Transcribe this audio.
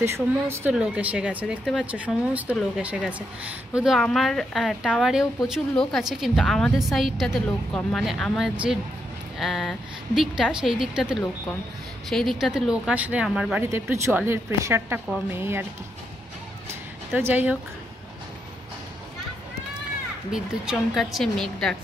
সমস্ত লোক এসে গেছে, দেখতে পাচ্ছ, সমস্ত লোক এসে গেছে। শুধু আমার টাওয়ারেও প্রচুর লোক আছে, কিন্তু আমাদের সাইডটাতে লোক কম, মানে আমার যে দিকটা সেই দিকটাতে লোক কম। সেই দিকটাতে লোক আসলে আমার বাড়িতে একটু জলের প্রেশারটা কমে, এই আর কি। তো যাই হোক, বিদ্যুৎ চমকাচ্ছে, মেঘ ডাকছে।